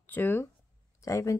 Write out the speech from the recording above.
쭉 짧은.